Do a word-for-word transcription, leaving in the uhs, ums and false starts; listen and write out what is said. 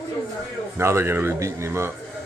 Now they're gonna be beating him up.